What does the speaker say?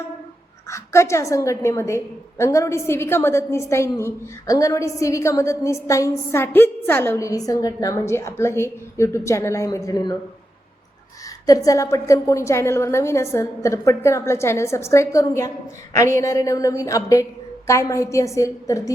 हक्काच्या संघटनेमध्ये अंगणवाडी सेविका मदतनीस ताईंनी अंगणवाडी सेविका मदतनीस ताईंसाठीच चालवलेली संघटना म्हणजे आपलं हे यूट्यूब चॅनल आहे मैत्रिणींनो. तर चला पटकन, कोणी चॅनलवर नवीन असेल तर पटकन आपलं चॅनल सबस्क्राईब करून घ्या आणि येणारे नवनवीन अपडेट काय माहिती असेल तर ती.